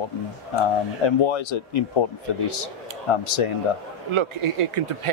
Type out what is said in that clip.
And why is it important for this sander? Look, it can depend.